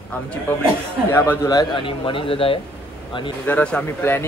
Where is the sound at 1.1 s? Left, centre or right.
Centre.